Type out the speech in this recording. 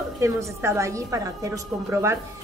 Hemos estado allí para haceros comprobar.